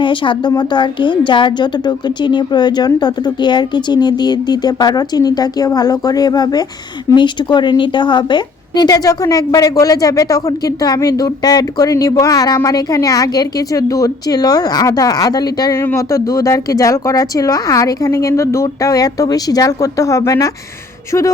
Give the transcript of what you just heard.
সাধ্য মতো আর কি, যার যতটুকু চিনি প্রয়োজন ততটুকুই আর কি চিনি দিয়ে দিতে পারো। চিনিটাকেও ভালো করে এভাবে মিক্সড করে নিতে হবে। চিনিটা যখন একবারে গলে যাবে তখন কিন্তু আমি দুধটা অ্যাড করে নিব। আর আমার এখানে আগের কিছু দুধ ছিল, আধা আধা লিটারের মতো দুধ আর কি জাল করা ছিল। আর এখানে কিন্তু দুধটাও এত বেশি জাল করতে হবে না, শুধু।